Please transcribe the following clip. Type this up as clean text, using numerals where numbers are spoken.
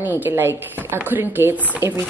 Like, I couldn't get everything.